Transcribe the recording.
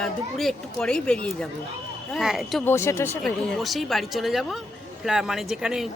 দুপুরে একটু পরেই বেরিয়ে যাব। হ্যাঁ, একটু বসে টসে বেরিয়ে বসেই বাড়ি চলে যাব। মানে যেখানে।